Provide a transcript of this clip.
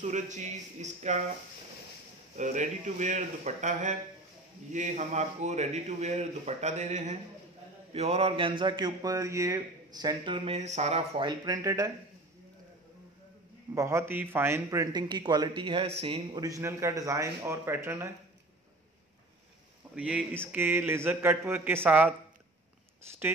खूबसूरत चीज़ इसका ready to where दुपट्टा है। ये हम आपको ready to where दुपट्टा दे रहे हैं। प्योर ऑर्गेन्जा के ऊपर ये सेंटर में सारा फॉइल प्रिंटेड है। बहुत ही फाइन प्रिंटिंग की क्वालिटी है, सेम ओरिजिनल का डिज़ाइन और पैटर्न है। और ये इसके laser cut work के साथ स्टिच।